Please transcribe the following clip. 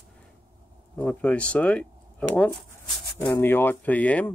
IPC, that one, and the IPM.